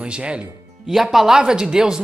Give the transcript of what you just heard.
Evangelho. E a palavra de Deus